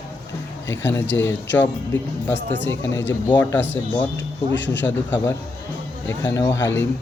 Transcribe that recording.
এখানে যে চপ বাজতেছে, এখানে যে বট আছে, বট খুবই সুস্বাদু খাবার। এখানেও হালিম।